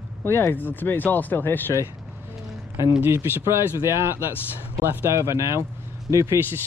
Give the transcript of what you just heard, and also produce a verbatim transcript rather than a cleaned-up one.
Well, yeah, to me it's all still history. Yeah. And you'd be surprised with the art that's left over now. New pieces.